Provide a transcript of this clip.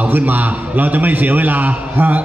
ขึ้นมาเราจะไม่เสียเวลา